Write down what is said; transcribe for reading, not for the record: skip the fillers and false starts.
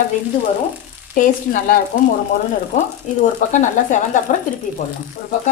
வெந்து வரும், டேஸ்ட் நல்லாயிருக்கும், மொறு மொறுன்னு இருக்கும். இது ஒரு பக்கம் நல்லா செவந்த அப்புறம் திருப்பி போடலாம். ஒரு பக்கம்.